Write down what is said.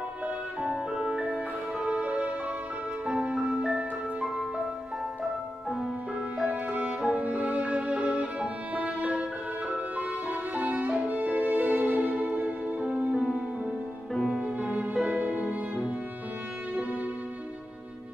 (no speech)